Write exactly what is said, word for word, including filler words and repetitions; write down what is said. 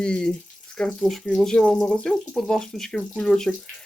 З картошкою ложила в морозилку по два штучки в кульочок.